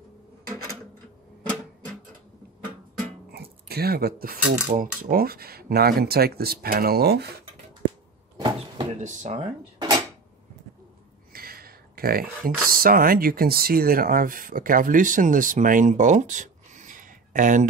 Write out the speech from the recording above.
Okay, I've got the four bolts off. Now I can take this panel off. Just put it aside. Okay, inside you can see that I've loosened this main bolt, and